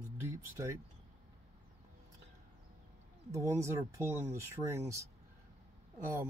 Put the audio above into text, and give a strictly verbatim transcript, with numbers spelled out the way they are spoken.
The deep state, the ones that are pulling the strings. Um,